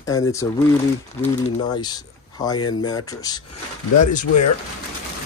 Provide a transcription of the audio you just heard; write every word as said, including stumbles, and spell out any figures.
And it's a really, really nice high-end mattress. That is where